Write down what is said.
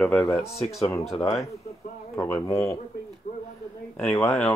I've had about 6 of them today, probably more. Anyway,